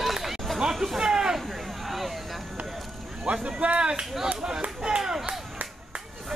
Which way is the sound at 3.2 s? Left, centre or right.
Right.